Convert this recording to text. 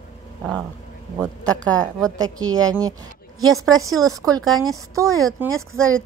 Вот такие они. Я спросила, сколько они стоят. Мне сказали.